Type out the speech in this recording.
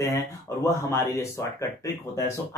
हैं और वह हमारे लिए शॉर्टकट ट्रिक होता है। सो।